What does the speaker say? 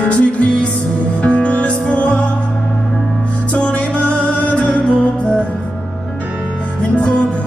J'ai glissé l'espoir dans les mains de mon père, une promesse.